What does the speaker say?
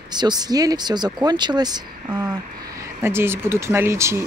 Все съели, все закончилось. Надеюсь, будут в наличии.